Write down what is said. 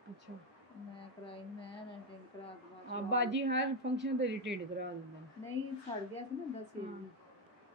اچھا۔ میں کرائی، میں نا ٹنڈ کرا کے بعد۔ ہاں، باجی ہر فنکشن تے ٹنڈ کرا دیندے نیں۔ نہیں، سڑ گیا سی نا ادھا سر وی۔